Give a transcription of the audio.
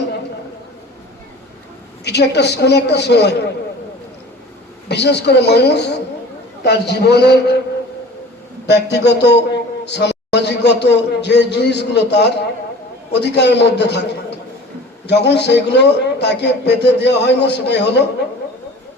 কিছু একটা কোনো একটা সময় বিশেষ করে মানুষ তার জীবনের ব্যক্তিগত, সামাজিকগত যে জিনিসগুলো তার অধিকারের মধ্যে থাকে, যখন সেগুলো তাকে পেতে দেওয়া হয় না, সেটাই হলো।